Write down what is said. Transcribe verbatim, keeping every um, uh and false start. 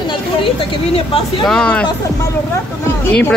Una turista que viene a pasear y no pasa el malo rato, nada.